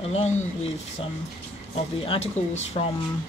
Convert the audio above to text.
Along with some of the articles from